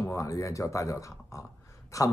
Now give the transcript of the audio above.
母玛利院叫大教堂啊，他们。